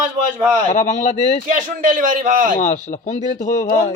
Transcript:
মাস বয়স ভাই। সারা Bangladesh cash on delivery ভাই। মাশাআল্লাহ, ফোন দিলে তো হবে ভাই।